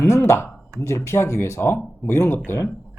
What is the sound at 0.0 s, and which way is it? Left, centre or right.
Speech, left.